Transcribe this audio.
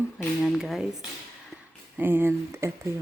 Ayan, guys. And ito yung